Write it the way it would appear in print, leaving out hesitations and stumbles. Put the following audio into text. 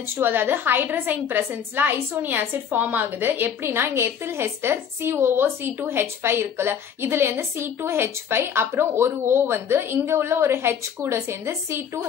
H2 அதாவது ஹைட்ரசைன் பிரசன்ஸ்ல isoniazid form ஆகுது. எப்படின்னா இங்க ethyl ester COO C2H5 இருக்குல்ல, இதுல இருந்து C2H5 அப்புறம் ஒரு O வந்து இங்க உள்ள ஒரு H கூட சேர்ந்து C2